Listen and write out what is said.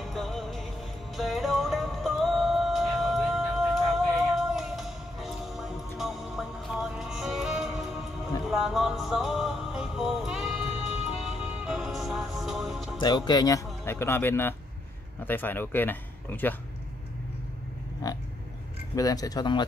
Đây ok nha. Đấy, cái loa bên tay phải là ok này, đúng chưa? Đấy. Bây giờ em sẽ cho tăng loa.